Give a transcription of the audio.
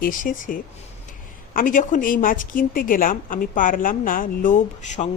এসেছে। আমি যখন এই মাছ কিনতে গেলাম, আমি পারলাম না লোভ।